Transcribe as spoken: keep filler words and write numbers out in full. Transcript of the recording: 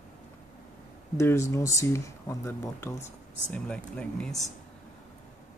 There is no seal on that bottle, same like Langnese.